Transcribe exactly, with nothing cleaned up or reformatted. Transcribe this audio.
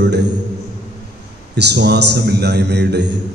വിശ്വാസമില്ലായ്മയുടെ.